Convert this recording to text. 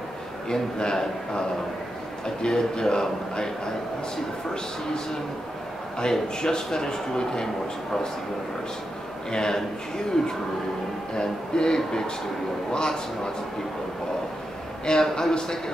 In that I did, let's see, the first season, I had just finished Julie Taymor's Across the Universe, and huge movie and big, big studio, lots and lots of people involved. And I was thinking